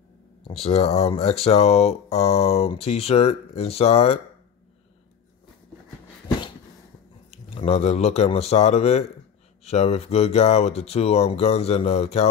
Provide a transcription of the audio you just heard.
It's a XL t-shirt inside. Another look on the side of it. Sheriff Goodguy with the two guns and the